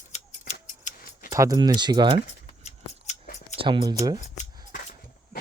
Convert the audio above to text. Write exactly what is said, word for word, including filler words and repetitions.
다듬는 시간, 작물들.